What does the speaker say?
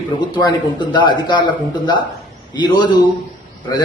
ప్రభుత్వానికి ఉంటుందా? అధికారులకు ఉంటుందా? ఈరోజు?